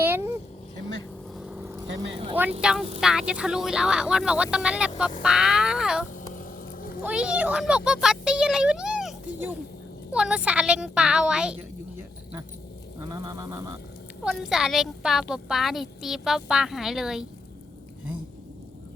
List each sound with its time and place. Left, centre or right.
0.0 s vehicle: centre
2.6 s speech: centre
6.3 s a sound: left
7.0 s speech: centre
13.0 s a sound: centre
14.3 s speech: centre